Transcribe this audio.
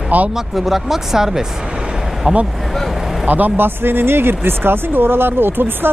Almak ve bırakmak serbest. Ama adam bus lane'e niye girip risk alsın ki? Oralarda otobüsler